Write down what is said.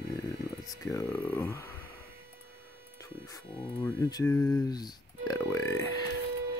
And let's go 24 inches that way.